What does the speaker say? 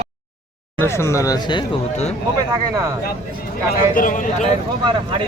সুন্দর সুন্দর আছে কবুতর। থাকে না।